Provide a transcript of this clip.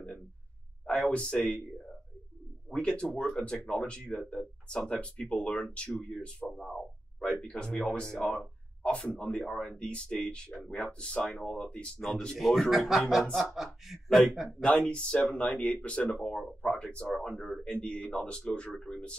And I always say we get to work on technology that sometimes people learn 2 years from now, right? Because we always are often on the R&D stage and we have to sign all of these non-disclosure agreements. Like 97, 98% of our projects are under NDA, non-disclosure agreements.